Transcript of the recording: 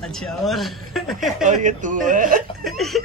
अच्छा और ये तू है।